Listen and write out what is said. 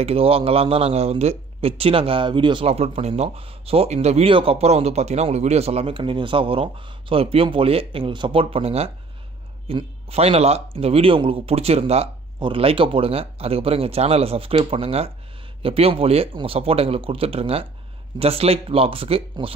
கிடைக்குதோ அங்கெல்லாம் தான் நாங்கள் வந்து வச்சு நாங்கள் வீடியோஸ்லாம் அப்லோட் பண்ணியிருந்தோம். ஸோ இந்த வீடியோக்கு அப்புறம் வந்து பார்த்திங்கன்னா உங்களுக்கு வீடியோஸ் எல்லாமே கண்டினியூஸாக வரும். ஸோ எப்பயும் போலேயே எங்களுக்கு சப்போர்ட் பண்ணுங்கள். ஃபைனலாக இந்த வீடியோ உங்களுக்கு பிடிச்சிருந்தா ஒரு லைக்கை போடுங்க. அதுக்கப்புறம் எங்கள் சேனலை சப்ஸ்கிரைப் பண்ணுங்கள். எப்பயும் போலேயே உங்கள் சப்போர்ட் எங்களுக்கு கொடுத்துட்ருங்க. ஜஸ்ட் லைக் வ்ளாக்ஸுக்கு உங்கள்.